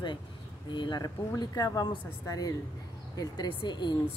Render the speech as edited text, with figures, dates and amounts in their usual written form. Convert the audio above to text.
De la República. Vamos a estar el 13 en